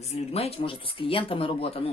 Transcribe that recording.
З людьми, чи може то з клієнтами робота. Ну,